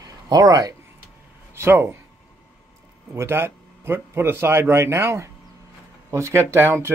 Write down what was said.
All right, so with that put aside right now, let's get down to